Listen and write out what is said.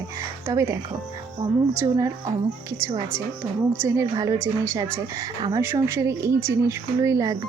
তবে দেখো, অমুক জনার অমুক কিছু আছে, তমুক জনের ভালো জিনিস আছে, আমার সংসারে এই জিনিসগুলোই লাগবে।